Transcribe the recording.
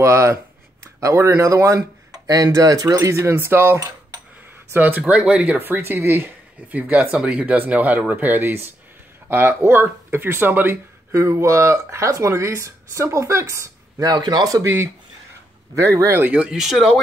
I ordered another one, and it's real easy to install. So it's a great way to get a free TV if you've got somebody who doesn't know how to repair these. Or if you're somebody who has one of these, simple fix. Now, it can also be, very rarely, you should always